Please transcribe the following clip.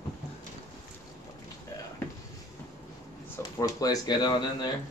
Yeah. So fourth place, get on in there.